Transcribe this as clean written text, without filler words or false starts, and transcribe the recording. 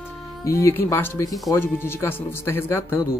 E aqui embaixo também tem código de indicação para você estar resgatando.